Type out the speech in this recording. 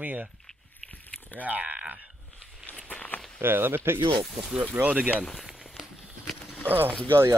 Here. Yeah, let me pick you up because we're up road again. Oh, we got you.